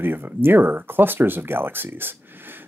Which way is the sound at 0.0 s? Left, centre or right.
Right.